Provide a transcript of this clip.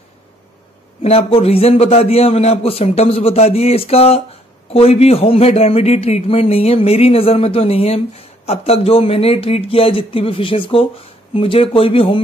मैंने आपको रीजन बता दिया, मैंने आपको सिम्टम्स बता दिए। इसका कोई भी homemade remedy treatment नहीं है, मेरी नज़र में तो नहीं है। अब तक जो मैंने ट्रीट किया है जितनी भी फिशेस को, मुझे कोई भी होम